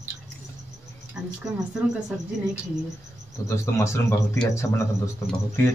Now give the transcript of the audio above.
Anushka mushroom का सब्जी नहीं खाई है। तो दोस्तों मशरूम बहुत ही अच्छा बना था दोस्तों, बहुत ही।